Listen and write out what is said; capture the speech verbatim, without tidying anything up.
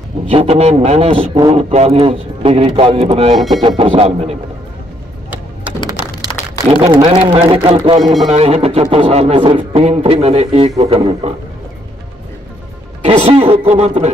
जितने मैंने school, college, degree college बनाए हैं, पचहत्तर साल में नहीं बनाए। जितने मैंने मेडिकल कॉलेज बनाए हैं, पचहत्तर साल में सिर्फ तीन थी, मैंने एक वक्त में पांच। किसी हुकूमत में।